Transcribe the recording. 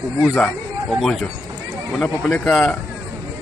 Kuguza wagonjwa. Unapopeleka.